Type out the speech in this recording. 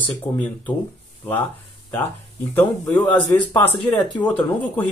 Você comentou lá, tá? Então, eu às vezes passa direto. E outra, eu não vou correr.